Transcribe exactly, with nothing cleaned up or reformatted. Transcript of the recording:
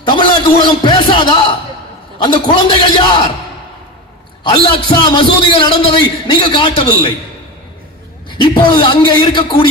தமிழ்நாட்டு ஊடகம் பேசாதா? அந்த குழந்தைகள் யார்? அல் அக்ஸா மசூதிகள் நடந்ததை நீங்கள் காட்டவில்லை. இப்பொழுது அங்கே இருக்கக்கூடிய